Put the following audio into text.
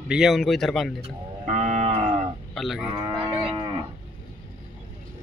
भैया उनको इधर बांध देना, अलग है।